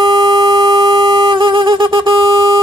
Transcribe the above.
(no speech)